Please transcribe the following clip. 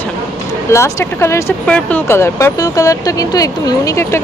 Last একটা colour হচ্ছে purple colour. Purple কালারটা কিন্তু একদম ইউনিক একটা।